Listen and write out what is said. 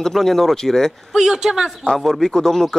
Întâmplă o nenorocire. Păi eu ce v-am spus? Am vorbit cu domnul.